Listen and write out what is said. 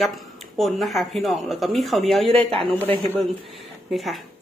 กับป่นนะคะ พี่น้องแล้วก็มีข้าวเหนียวอยู่ด้วยจ้าหนูบ่ได้ให้เบิ่ง นี่ค่ะ